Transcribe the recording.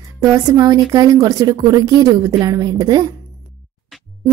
ദോശമാവിനേക്കാളും കുറച്ചുകൂടി കുറുകിയ രൂപത്തിലാണ് വേണ്ടത്.